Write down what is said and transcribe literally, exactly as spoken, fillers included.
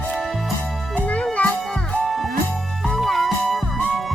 น่ารักอ่ะ น่ารักอ่ะ